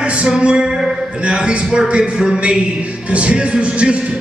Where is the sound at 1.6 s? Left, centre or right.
Centre.